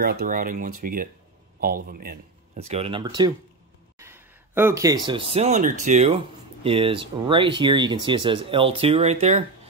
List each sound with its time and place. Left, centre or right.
0.0 s speech: right